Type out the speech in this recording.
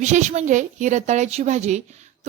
विशेष म्हणजे ही रताळ्याची भाजी.